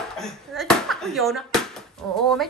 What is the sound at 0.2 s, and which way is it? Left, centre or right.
Bouncing, centre.